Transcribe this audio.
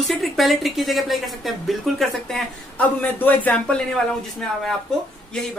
दूसरी ट्रिक पहले ट्रिक की जगह अप्लाई कर सकते हैं, बिल्कुल कर सकते हैं। अब मैं दो एग्जाम्पल लेने वाला हूं जिसमें मैं आपको यही।